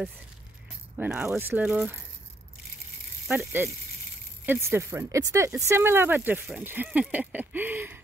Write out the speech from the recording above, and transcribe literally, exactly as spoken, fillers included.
When I was little, but it, it's different. It's di- similar but different.